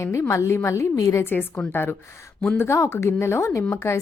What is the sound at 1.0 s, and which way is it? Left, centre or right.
Speech, left.